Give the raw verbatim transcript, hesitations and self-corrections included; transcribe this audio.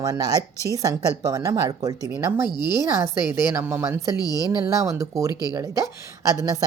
ಹಚ್ಚಿ ಸಂಕಲ್ಪವನ್ನು ಮಾಡ್ಕೊಳ್ತೀವಿ. ನಮ್ಮ ಏನು ಆಸೆ ಇದೆ, ನಮ್ಮ ಮನಸ್ಸಲ್ಲಿ ಏನೆಲ್ಲ ಒಂದು ಕೋರಿಕೆಗಳಿದೆ ಅದನ್ನು.